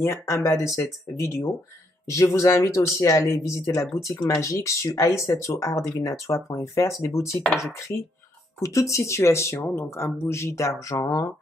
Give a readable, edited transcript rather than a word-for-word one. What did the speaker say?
Lien en bas de cette vidéo. Je vous invite aussi à aller visiter la boutique magique sur aissatoartdivinatoire.fr. C'est des boutiques que je crée pour toute situation, donc un bougie d'argent,